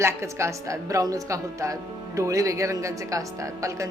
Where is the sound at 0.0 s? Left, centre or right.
Centre.